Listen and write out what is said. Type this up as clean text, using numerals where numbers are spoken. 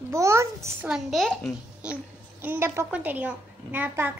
Bones வந்து இந்த பக்கம் தெரியும். நான் பார்க்க.